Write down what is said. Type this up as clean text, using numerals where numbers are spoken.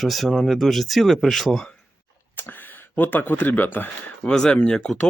Щось воно не дуже ціле прийшло. Вот так вот, ребята. Везе мені яку.